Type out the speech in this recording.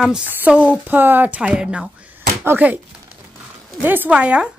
I'm super tired now. Okay, this wire.